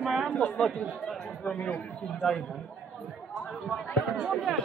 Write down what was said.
Man, I'm not looking for me day, mate.